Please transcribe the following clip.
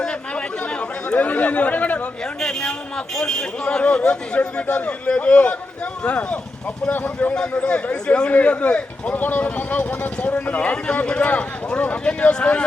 ఏమంటే మేము మా కోర్సు రేపు చెట్టు తీయడానికి లేదు, తప్పు లేకుండా దేవుడు ఉన్నాడు. దయచేసి కొలగొడవలు మొదలవకుండా చూడండి. మీరు అధికారులుగా అర్థం చేసుకోండి.